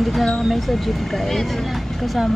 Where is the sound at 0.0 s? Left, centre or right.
Centre.